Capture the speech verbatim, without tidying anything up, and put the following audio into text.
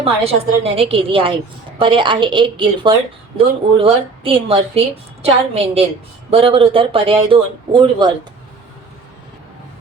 मानसशास्त्रज्ञाने केली आहे? पर्याय आहे एक गिलफर्ड, दोन वुडवर्थ, तीन मर्फी, चार मेंडेल. बरोबर उत्तर पर्याय दोन वुडवर्थ.